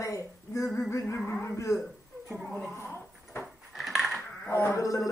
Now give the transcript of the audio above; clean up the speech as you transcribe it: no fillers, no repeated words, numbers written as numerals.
Tubi money.